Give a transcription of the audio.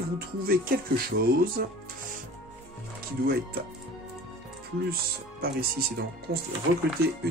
Vous trouvez quelque chose qui doit être plus par ici, c'est dans recruter.